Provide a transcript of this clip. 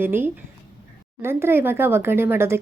ನಂತರ ಇವಾಗ ಒಗ್ಗರಣೆ ಮಾಡೋದಕ್ಕೆ.